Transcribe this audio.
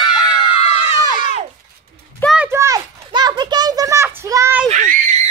Good right. Now begin the match, guys.